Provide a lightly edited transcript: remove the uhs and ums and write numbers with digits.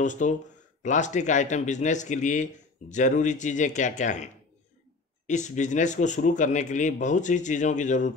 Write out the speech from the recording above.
दोस्तों, plastic item business के लिए ज़रूरी चीज़ें क्या क्या हैं। इस बिजनेस को शुरू करने के लिए बहुत सी चीज़ों की ज़रूरत।